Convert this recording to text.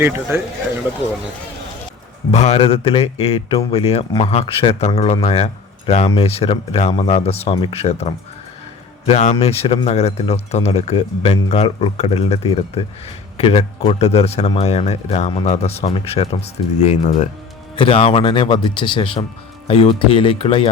ഇട്ടിട്ട് അങ്ങോട്ട് പോകുന്നു. ഭാരതത്തിലെ ഏറ്റവും വലിയ മഹാക്ഷേത്രങ്ങളിലൊന്നായ രാമേശ്വരം രാമനാഥസ്വാമി ക്ഷേത്രം. രാമേശ്വരം നഗരത്തിന്റെ ഒത്ത നടുക്ക് ബംഗാൾ ഉൾക്കടലിന്റെ തീരത്ത് കിഴക്കോട്ട് ദർശനമായാണ് രാമനാഥസ്വാമി ക്ഷേത്രം സ്ഥിതി ചെയ്യുന്നത്. രാവണനെ വധിച്ച ശേഷം അയോധ്യയിലേക്കുള്ള